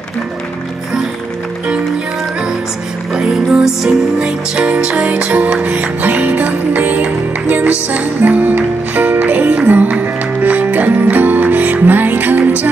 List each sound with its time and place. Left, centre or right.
3.2 s music: centre; by 12.6 s right